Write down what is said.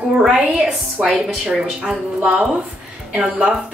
Grey suede material, which I love, and I love